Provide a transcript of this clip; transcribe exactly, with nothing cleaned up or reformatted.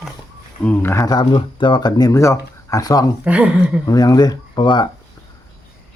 อืมหาสามอยู่แต่ว่ากันเน้นคือเขาหาซอง มันยังเด้เพราะว่า